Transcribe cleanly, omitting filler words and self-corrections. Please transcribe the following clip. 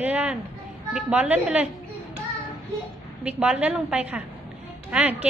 ลื่อนบิ๊กบอสเลื่อนไปเลย บิ๊กบอสเลื่อนลงไปค่ะ